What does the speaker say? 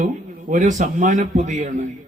ഓരോ സമ്മാനപ്പൊതിയാണ്.